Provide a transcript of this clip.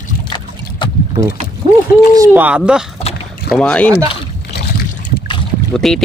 Oh. Espada. Kumain. Butiti.